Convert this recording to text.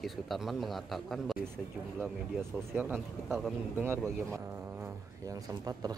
Sutarman mengatakan di sejumlah media sosial, nanti kita akan mendengar bagaimana yang sempat.